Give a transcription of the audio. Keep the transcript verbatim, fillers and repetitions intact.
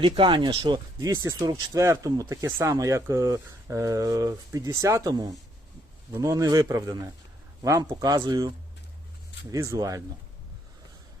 Нарікання, що в двісті сорок четвертому таке саме, як е, е, в п'ятдесятому, воно не виправдане. Вам показую візуально.